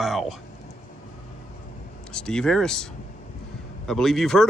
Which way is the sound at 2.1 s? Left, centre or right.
Centre.